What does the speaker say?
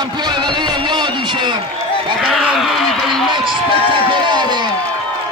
Campione Valeria Iodice, la Valeria Androni per il match spettacolare.